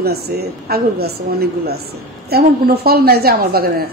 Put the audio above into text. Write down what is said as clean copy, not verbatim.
আছে, আগুর গাছ অনেকগুলো আছে। এমন কোনো ফল নাই যে আমার বাগানে।